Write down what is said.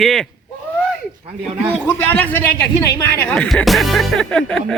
ที ครั้งเดียวนะ คุณไปเอานักแสดงจากที่ไหนมาเนี่ยครับ